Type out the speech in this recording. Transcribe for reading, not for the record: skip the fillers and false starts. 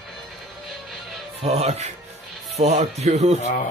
Fuck. Fuck, dude.